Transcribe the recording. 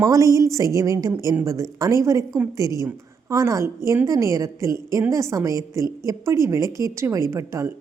மாலையில் செய்ய வேண்டும் என்பது அனைவருக்கும் தெரியும். ஆனால் எந்த நேரத்தில் எந்த சமயத்தில் எப்படி விளக்கேற்றி வழிபட்டால்